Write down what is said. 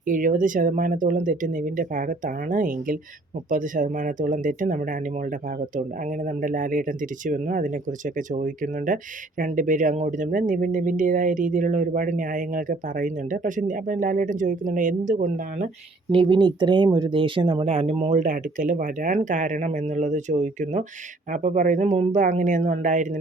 70% തെറ്റ് നിവിന്റെ ഭാഗത്താണ് എങ്കിൽ 30% തെറ്റ് നമ്മുടെ അനുമോളുടെ ഭാഗത്തുണ്ട്. അങ്ങനെ നമ്മുടെ ലാലേട്ടൻ തിരിച്ചു വന്നു. അതിനെക്കുറിച്ചൊക്കെ ചോദിക്കുന്നുണ്ട്. രണ്ടുപേരും അങ്ങോട്ടും നമ്മൾ നിവിന്റേതായ രീതിയിലുള്ള ഒരുപാട് ന്യായങ്ങളൊക്കെ പറയുന്നുണ്ട്. പക്ഷേ അപ്പം ലാലേട്ടൻ ചോദിക്കുന്നുണ്ട്, എന്തുകൊണ്ടാണ് നിവിന് ഇത്രയും ഒരു ദേഷ്യം നമ്മുടെ അനുമോളുടെ അടുക്കൽ വരാൻ കാരണം എന്നുള്ളത് ചോദിക്കുന്നു. അപ്പോൾ പറയുന്നു, മുമ്പ് അങ്ങനെയൊന്നും ഉണ്ടായിരുന്നില്ല.